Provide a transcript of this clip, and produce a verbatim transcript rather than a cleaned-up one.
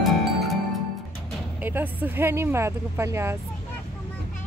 Ele tá super animado com o palhaço.